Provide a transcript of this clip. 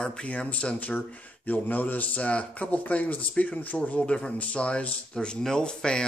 RPM sensor. You'll notice a couple things. The speed controller is a little different in size. There's no fan.